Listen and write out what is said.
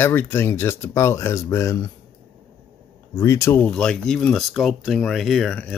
Everything just about has been retooled, like even the sculpting right here.